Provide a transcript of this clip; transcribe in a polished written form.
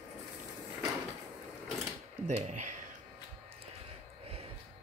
There.